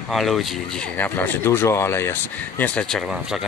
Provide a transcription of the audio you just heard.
A ludzi dzisiaj na plaży dużo, ale jest niestety czerwona flaga.